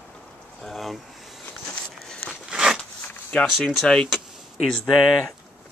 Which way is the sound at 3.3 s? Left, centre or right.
Centre.